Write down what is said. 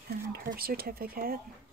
And her certificate.